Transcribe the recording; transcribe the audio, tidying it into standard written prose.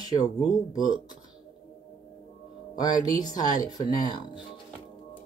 Your rule book, or at least hide it for now.